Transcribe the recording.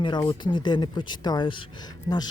От ніде не прочитаєш. На